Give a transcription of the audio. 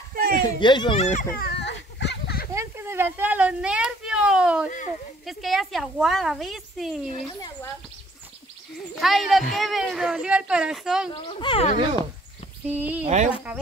Jason. Es que se me alteran los nervios. Es que ella se aguada, ¿viste? Ay, lo que me dolió el corazón. ¿Miedo? Sí, la cabeza.